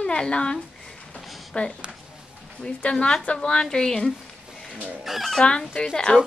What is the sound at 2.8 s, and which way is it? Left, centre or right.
A woman's voice, centre.